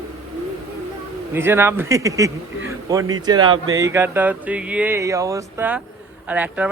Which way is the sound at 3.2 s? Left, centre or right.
Centre.